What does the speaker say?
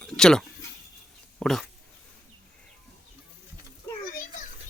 চলো ওঠো।